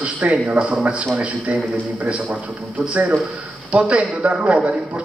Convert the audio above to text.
Sostegno alla formazione sui temi dell'impresa 4.0, potendo dar luogo ad importanti